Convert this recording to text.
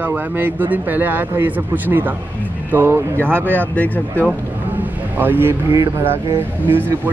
हुआ है। मैं एक दो दिन पहले आया था, ये सब कुछ नहीं था। तो यहाँ पे आप देख सकते हो और ये भीड़ भड़ा के न्यूज़ रिपोर्ट।